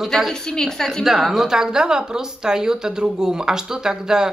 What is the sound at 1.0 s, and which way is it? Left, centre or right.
A woman's voice, centre.